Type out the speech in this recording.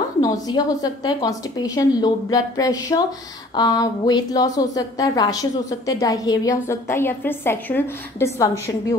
Nausea हो सकता है, constipation, low blood pressure, weight loss हो सकता है, रैशेज हो सकते हैं, डायरिया हो सकता है, या फिर सेक्सुअल डिसफंक्शन भी।